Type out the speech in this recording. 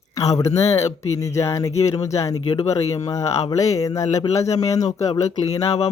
അവിടുന്ന് പിന്നെ ജാനകി വരുമ്പോൾ ജാനകിയോട് പറയും, അവളെ നല്ല പിള്ള ചമയാൻ നോക്കുക, അവൾ ക്ലീൻ ആവാൻ.